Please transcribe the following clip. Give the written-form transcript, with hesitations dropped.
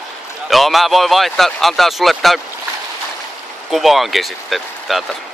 Joo, mä voin vaihtaa, antaa sulle tän kuvaankin sitten täältä.